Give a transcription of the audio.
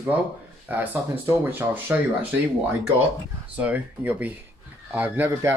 As well, supplement store, which I'll show you actually what I got. So you'll be, I've never been.